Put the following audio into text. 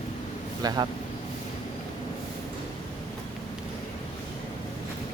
นะครับ